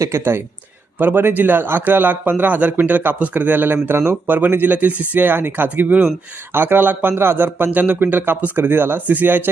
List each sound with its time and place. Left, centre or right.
0.0 s a man's voice: right